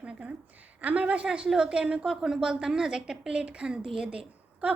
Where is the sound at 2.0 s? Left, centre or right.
Centre.